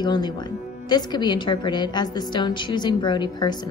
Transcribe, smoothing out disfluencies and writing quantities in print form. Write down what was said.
The only one. This could be interpreted as the stone choosing Brody personally.